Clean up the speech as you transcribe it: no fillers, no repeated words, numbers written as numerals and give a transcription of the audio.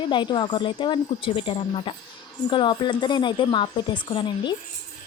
బయట వాకర్లో అయితే వాడిని కూర్చోబెట్టాను అనమాట. ఇంకా లోపలంతా నేనైతే మాప్ పెట్టేసుకున్నానండి.